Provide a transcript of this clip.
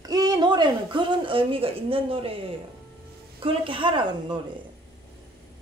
이 노래는 그런 의미가 있는 노래예요. 그렇게 하라는 노래예요.